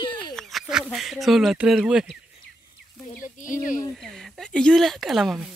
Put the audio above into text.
Solo a tres, güey. Yo le dije. Y yo le saca la mami.